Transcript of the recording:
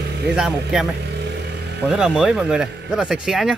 Ghế da màu kem này còn rất là mới mọi người này, rất là sạch sẽ nhá.